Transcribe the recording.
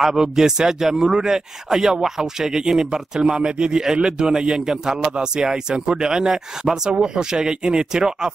Magacaabo Geesaaja Mulune ayaa waxauu sheegay in bartilmaameedyadii ay la doonayeen gantaaladaasi aysan ku dhicin, balse wuxuu sheegay inay tiro.